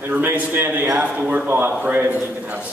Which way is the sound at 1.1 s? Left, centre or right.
Centre.